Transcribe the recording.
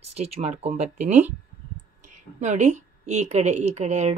Stitch ಮಾಡ್ಕೊಂಬರ್ತೀನಿ. ನೋಡಿ, ಈ ಕಡೆ ಈ ಕಡೆ ಎರಡು.